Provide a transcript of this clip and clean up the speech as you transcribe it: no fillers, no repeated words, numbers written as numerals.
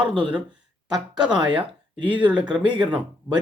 മാറുന്നതിനും തക്കതായ രീതിയിലുള്ള ക്രമീകരണം.